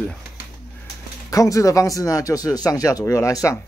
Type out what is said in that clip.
控制的方式呢，就是上下左右来上。